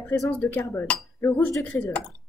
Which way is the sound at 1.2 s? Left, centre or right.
Left.